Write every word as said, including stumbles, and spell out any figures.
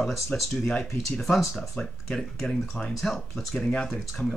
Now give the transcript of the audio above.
Let's let's do the I P T, the fun stuff, like getting getting the client's help. Let's getting out there. It's coming up.